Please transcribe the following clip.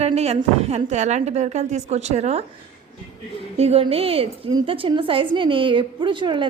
అండి ఎంత ఎలాంటి బీరకాయలు తీసుకొచ్చారో. ఇగోండి, ఇంత చిన్న సైజు నేను ఎప్పుడు చూడలేదు.